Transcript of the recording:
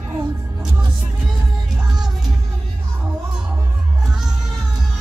Your spirit carry me.